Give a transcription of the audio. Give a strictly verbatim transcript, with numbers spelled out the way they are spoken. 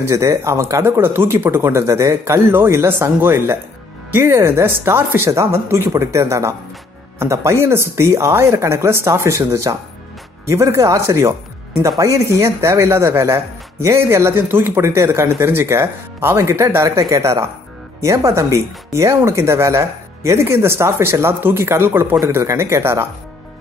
தெரிஞ்சது அவன் கடற்குள்ள தூக்கி போட்டு கொண்டிருந்தது கல்லோ இல்ல சங்கோ இல்ல, கீழே இருந்த ஸ்டார் ஃபிஷ்ஷை தான் அவன் தூக்கி போட்டுக்கிட்டே இருந்தானா. அந்த பையனை சுத்தி ஆயிரக்கணக்கில் ஸ்டார் ஃபிஷ் இருந்துச்சான். இவருக்கு ஆச்சரியம், இந்த பையனுக்கு ஏன் தேவையில்லாத வேலை, ஏன் இது எல்லாத்தையும் தூக்கி போட்டுக்கிட்டே இருக்கான்னு தெரிஞ்சுக்க அவன்கிட்ட டைரக்டா கேட்டாராம். ஏன்பா தம்பி, ஏன் உனக்கு இந்த வேலை, எதுக்கு இந்த ஸ்டார் ஃபிஷ் எல்லாம் தூக்கி கடலுக்குள்ள போட்டுக்கிட்டு இருக்கான்னு கேட்டாராம்.